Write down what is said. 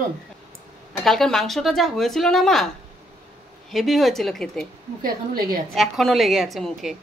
আর কালকের মাংসটা যা হয়েছিল না মা, হেভি হয়েছিল খেতে, মুখে এখনো লেগে আছে, এখনো লেগে আছে মুখে।